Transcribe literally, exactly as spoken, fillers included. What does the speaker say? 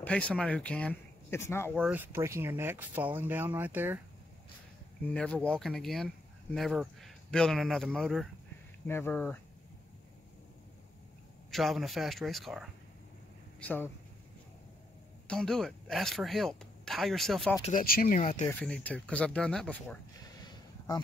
Pay somebody who can. It's not worth breaking your neck falling down right there. Never walking again. Never building another motor. Never driving a fast race car. So don't do it. Ask for help. Tie yourself off to that chimney right there if you need to, 'cause I've done that before. Um,